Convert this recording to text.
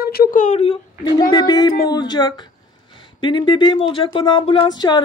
Çok ağrıyor. Benim bebeğim olacak. Benim bebeğim olacak. Bana ambulans çağırın.